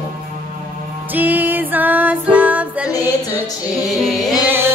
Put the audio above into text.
Jesus loves the little children.